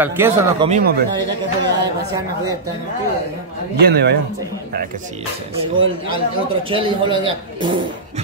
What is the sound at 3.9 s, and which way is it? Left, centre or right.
Speech, right.